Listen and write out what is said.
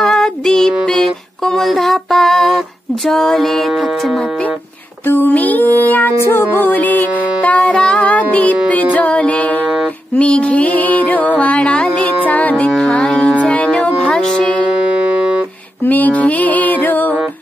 দ্বীপ কোমল ধাপা জলে থাকছে মাতে। তুমি আছো বলে তারা দ্বীপ জলে, মেঘের আড়ালে চাঁদ ঠাঁই যেন ভাসে, মেঘের।